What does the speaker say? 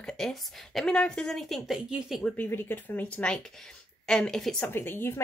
Look at this. Let me know if there's anything that you think would be really good for me to make. If it's something that you've made.